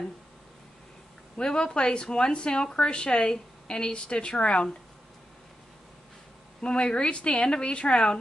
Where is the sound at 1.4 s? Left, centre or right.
Centre.